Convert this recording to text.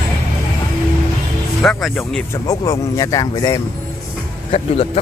Rất là nhộn nhịp sầm uất luôn Nha Trang về đêm, khách du lịch rất.